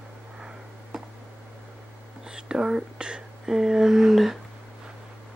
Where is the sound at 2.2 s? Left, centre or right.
Centre.